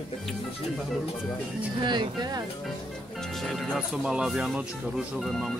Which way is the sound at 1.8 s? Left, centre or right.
Right.